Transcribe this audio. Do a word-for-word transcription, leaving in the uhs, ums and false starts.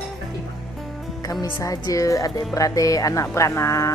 Kami saja adik-beradik, anak beranak.